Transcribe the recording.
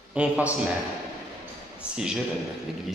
En face معاه séjour عندك.